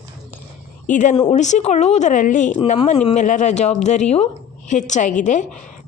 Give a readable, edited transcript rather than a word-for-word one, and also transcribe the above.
ಇದನ್ನು ಉಳಿಸಿಕೊಳ್ಳುವುದರಲ್ಲಿ ನಮ್ಮ ನಿಮ್ಮೆಲ್ಲರ ಜವಾಬ್ದಾರಿಯೂ ಹೆಚ್ಚಾಗಿದೆ.